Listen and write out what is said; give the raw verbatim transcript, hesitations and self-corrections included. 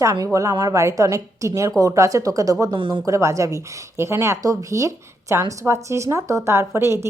আমি বললাম আমার বাড়িতে অনেক টিনের কৌটো আছে, তোকে দেবো, দুমদুম করে বাজাবি, এখানে এত ভিড় চান্স পাচ্ছিস না। তো তারপরে এদিকে।